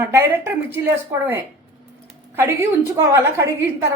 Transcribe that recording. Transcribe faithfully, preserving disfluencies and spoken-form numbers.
Direct మిర్చీలు వేసుకోవడమే. కడిగి ఉంచుకోవాలా. కడిగిన తర్వాత.